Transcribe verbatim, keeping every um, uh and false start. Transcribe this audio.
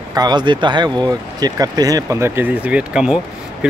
कागज़ देता है, वो चेक करते हैं, पंद्रह के जी से वेट कम हो, फिर।